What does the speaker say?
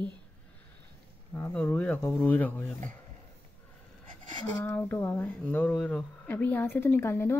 हाँ तो रुई रखो, रुई रखो, चलो। हाँ आउट हुआ है। नो रुई रखो। अभी यहाँ से तो निकालने दो।